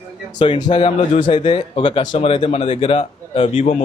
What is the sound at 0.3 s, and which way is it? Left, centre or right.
A man's voice, left.